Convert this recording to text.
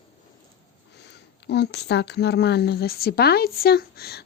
От так нормально застібається.